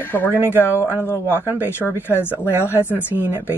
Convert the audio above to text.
But we're gonna go on a little walk on Bayshore because Lael hasn't seen